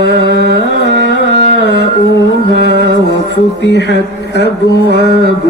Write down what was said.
وفتحت أبوابها.